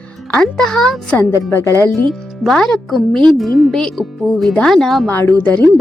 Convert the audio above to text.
ಅಂತಹ ಸಂದರ್ಭಗಳಲ್ಲಿ ವಾರಕ್ಕೊಮ್ಮೆ ನಿಂಬೆ ಉಪ್ಪು ವಿಧಾನ ಮಾಡುವುದರಿಂದ.